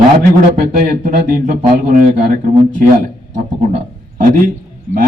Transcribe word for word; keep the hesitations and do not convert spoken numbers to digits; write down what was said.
వారిని కూడా పెద్ద ఎత్తున దీంట్లో పాల్గొనే కార్యక్రమం చేయాలి తప్పకుండా. అది.